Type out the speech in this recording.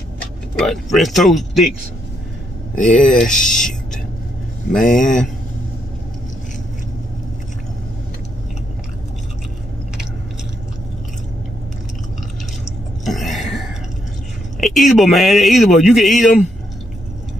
What? French toast sticks. Yeah, shit. Man. They eatable, man. They eatable. You can eat them.